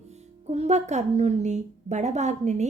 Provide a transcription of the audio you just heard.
కుంభకర్ణుణ్ణి, బడబాగ్నిని.